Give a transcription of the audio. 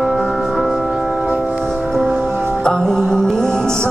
I need.